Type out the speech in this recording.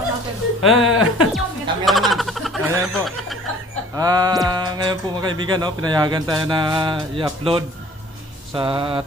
Ayan, ayan. Cameraman. Ayan po. Ngayon po mga kaibigan, no, pinayagan tayo na i-upload sa